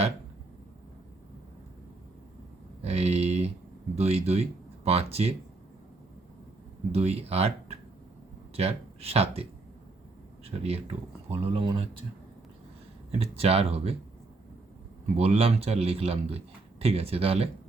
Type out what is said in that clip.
এই 2 2 5-এ 2 8 4 7-এ। সরি, একটু ভুল হলো মনে হচ্ছে, এটা 4 হবে, বললাম 4 লিখলাম 2। ঠিক আছে, তাহলে।